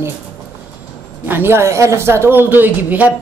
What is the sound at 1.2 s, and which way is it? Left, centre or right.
A woman's voice, right.